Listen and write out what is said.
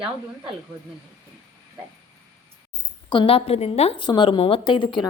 ಯಾವುದು ಅಂತ ಅಲ್ಲಿಗೆ ಹೋದ್ಮೇಲೆ ಹೇಳ್ತೀನಿ, ಬನ್ನಿ. ಕುಂದಾಪುರದಿಂದ ಸುಮಾರು 35 ಕಿಲೋ.